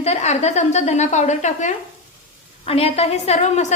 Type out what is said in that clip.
नंतर अर्धा चमचा धना पावडर टाकूया आणि आता हे सर्व मसाले.